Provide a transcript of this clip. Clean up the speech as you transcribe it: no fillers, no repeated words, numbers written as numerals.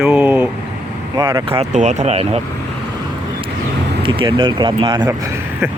ดู ว่าราคาตั๋วเท่าไหร่นะครับ ขี้เกียจเดินกลับมานะครับ